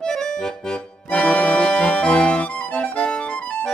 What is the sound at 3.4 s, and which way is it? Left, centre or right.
Music, left.